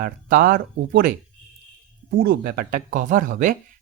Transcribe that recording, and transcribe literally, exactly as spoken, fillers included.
আর তার উপরে পুরো ব্যাপারটা কভার হবে।